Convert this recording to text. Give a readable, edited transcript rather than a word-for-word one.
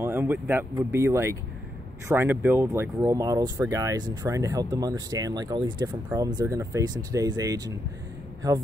And that would be like trying to build like role models for guys and trying to help them understand like all these different problems they're going to face in today's age and how